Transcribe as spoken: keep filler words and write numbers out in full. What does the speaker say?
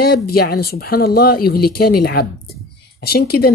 يعني سبحان الله يهلكان العبد. عشان كده.